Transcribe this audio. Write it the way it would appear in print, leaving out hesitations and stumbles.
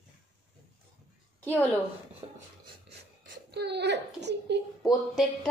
কি হলো? প্রত্যেকটা।